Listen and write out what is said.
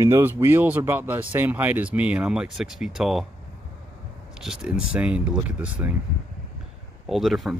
Those wheels are about the same height as me, and I'm like 6 feet tall. It's just insane to look at this thing. All the different